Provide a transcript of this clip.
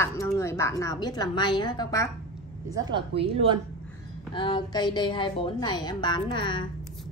Tặng cho người bạn nào biết làm may á các bác, rất là quý luôn. Cây D24 này em bán là.